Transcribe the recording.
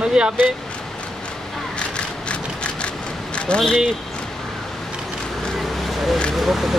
जी यहाँ पे, सोनम जी।